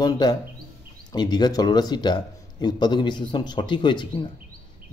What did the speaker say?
এই দ্বিঘাত চলরাশিটা, এই উৎপাদক বিশ্লেষণ সঠিক হয়েছে কিনা।